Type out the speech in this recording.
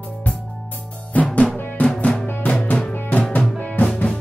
(no speech)